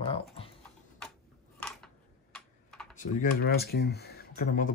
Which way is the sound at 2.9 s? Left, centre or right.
Left.